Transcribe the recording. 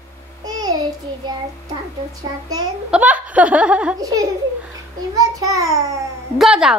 Apa? Go down.